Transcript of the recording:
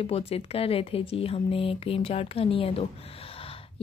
बहुत ज़िद कर रहे थे जी हमने क्रीम चाट खानी है, तो।